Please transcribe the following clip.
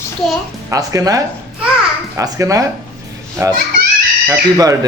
আজকে না? আজকে না? Happy birthday.